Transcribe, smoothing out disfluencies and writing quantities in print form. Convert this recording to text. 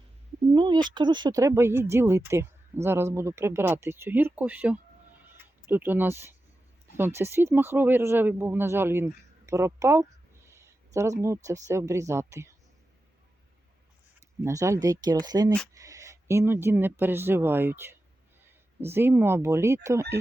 Ну, я ж кажу, що треба її ділити. Зараз буду прибирати цю гірку всю. Тут у нас сонцесвіт махровий рожевий був, на жаль, він пропав. Зараз буду це все обрізати. На жаль, деякі рослини іноді не переживають зиму або літо. І